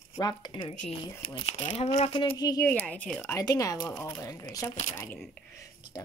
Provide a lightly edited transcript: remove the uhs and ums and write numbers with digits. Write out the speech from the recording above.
Rock Energy, which, do I have a Rock Energy here? Yeah, I do. I think I have all the energy except for Dragon stuff.